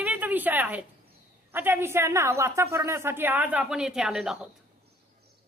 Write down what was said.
विविध विषय आहेत. त्या विषयांना वाचा फोडण्यासाठी आज आपण येथे आलेलो आहोत.